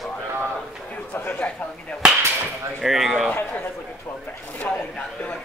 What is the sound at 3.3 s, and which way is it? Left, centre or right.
Speech, left.